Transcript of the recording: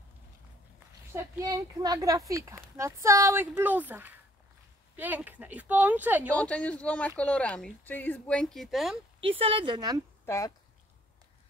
Przepiękna grafika na całych bluzach. Piękne. I w połączeniu. W połączeniu z dwoma kolorami, czyli z błękitem i seledynem. Tak.